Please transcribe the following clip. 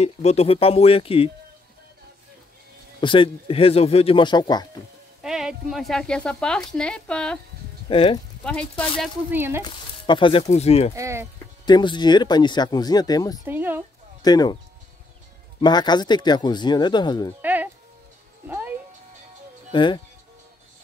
Botou foi pra moer aqui. Você resolveu desmanchar o quarto? É, desmanchar aqui essa parte, né? Pra gente fazer a cozinha, né? Pra fazer a cozinha. É. Temos dinheiro pra iniciar a cozinha? Temos? Tem não. Tem não. Mas a casa tem que ter a cozinha, né, dona Rosane? É. Mas... É.